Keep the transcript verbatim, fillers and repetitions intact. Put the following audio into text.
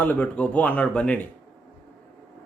పెట్టుకోపో అన్నాడు బన్నీని.